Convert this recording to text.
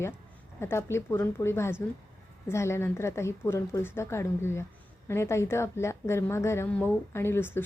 आता आपली पुरणपोळी भाजून झाल्यानंतर आता ही पुरणपोळीसुद्धा काढून घेऊया. आणि आता इथं आपल्या गरमागरम मऊ आणि लुसलुशीत.